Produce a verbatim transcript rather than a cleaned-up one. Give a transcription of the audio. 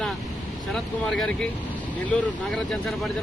శరత్ కుమార్ గారికి నెల్లూరు నగర జనసేన పార్టీ.